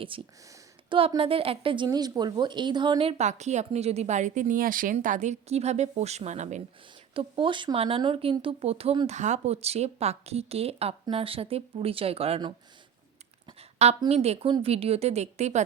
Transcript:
তো আপনাদের একটা জিনিস বলবো, এই ধরনের পাখি আপনি যদি বাড়িতে নিয়ে আসেন তাদের কিভাবে পোষ মানাবেন। তো পোষ মানানোর কিন্তু প্রথম ধাপ হচ্ছে পাখিকে আপনার সাথে পরিচয় করানো। আপনি দেখুন ভিডিওতে দেখতেই পাচ্ছেন।